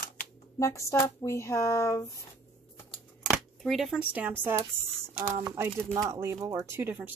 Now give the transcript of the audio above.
Next up, we have three different stamp sets. I did not label, or two different